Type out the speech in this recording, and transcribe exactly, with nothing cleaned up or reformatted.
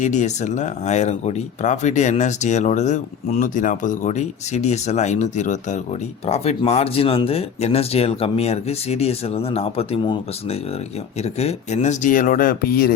சிடிஎஸ்எல்ல ஆயிரம் கோடி. ப்ராஃபிட் என்எஸ்டிஎல்லோடது முந்நூற்றி நாற்பது கோடி, சிடிஎஸ்எல் ஐநூற்றி இருபத்தாறு கோடி. ப்ராஃபிட் மார்ஜின் வந்து என்எஸ்டிஎல் கம்மியாக இருக்குது. சிடிஎஸ்எல் வந்து நாற்பத்தி மூணு பர்சன்டேஜ் வரைக்கும் இருக்குது. என்எஸ்டிஎல்லோட பிஇ.